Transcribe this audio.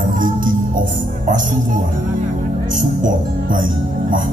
The King of Pasuruan, support by.